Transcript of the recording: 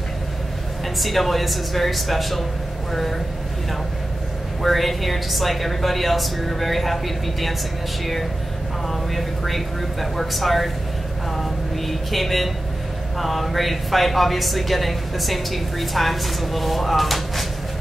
NCAA's is very special. We're in here just like everybody else. We were very happy to be dancing this year. We have a great group that works hard. We came in ready to fight. Obviously, getting the same team three times is a little